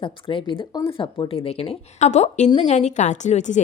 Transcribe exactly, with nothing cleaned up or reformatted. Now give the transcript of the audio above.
Subscribe ചെയ്ത് ഒന്ന് support ചെയ്തേക്കണേ. അപ്പോൾ ഇന്ന് ഞാൻ ഈ കാച്ചിൽ വെച്ച്.